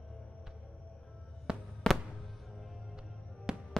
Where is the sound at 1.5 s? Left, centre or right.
Right.